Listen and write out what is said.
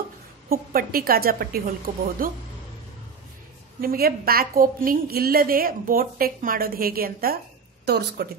Hook ಪಟ್ಟಿ, ಕಾಜಾ ಪಟ್ಟಿ ಹೊಲ್ಕೋಬಹುದು. ನಿಮಗೆ ಬ್ಯಾಕ್ ಓಪನಿಂಗ್ ಇಲ್ಲದೆ ಬೋಟ್ ಟೆಕ್ ಮಾಡೋದು ಹೇಗೆ ಅಂತ ತೋರಿಸ್ಕೊಟ್ಟಿದ್ದೀನಿ.